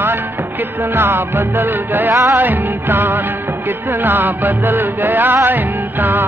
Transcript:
कितना बदल गया इंसान, कितना बदल गया इंसान।